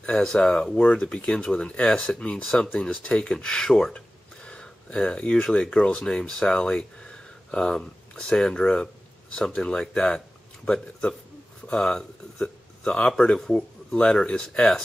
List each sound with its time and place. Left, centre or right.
0.0 s speech: centre
2.8 s speech: left